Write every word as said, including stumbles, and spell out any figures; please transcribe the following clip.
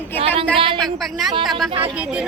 Parang galing- Pagpag nanta, baka hindi.